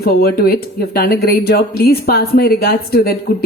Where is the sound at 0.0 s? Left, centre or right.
Left.